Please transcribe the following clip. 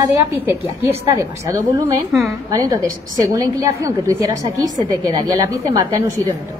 De ápice, que aquí está demasiado volumen, ¿vale? Entonces, según la inclinación que tú hicieras aquí, se te quedaría el ápice marca en un sitio o en otro.